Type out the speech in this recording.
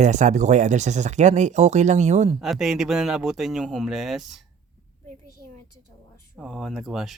Kaya sabi ko kay Adele sa sasakyan, eh okay lang yun. Ate, hindi ba na naabutan yung homeless? Maybe he went to the washroom. Oo, nag-wash.